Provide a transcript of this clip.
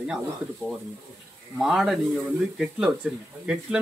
அவுத்துட்டு போகாதீங்க. மாடை நீங்கள் வந்து கெட்டில் வச்சிருங்க. கெட்டில்.